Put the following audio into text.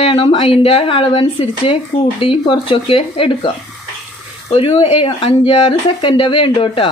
വേണം, അതിന്റെ അളവനുസരിച്ച് കൂട്ടി കുറച്ചൊക്കെ എടുക്കാം. ഒരു 5-6 സെക്കൻഡ് വേണ്ടു കേട്ടോ.